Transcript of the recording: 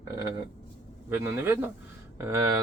Видно, не видно.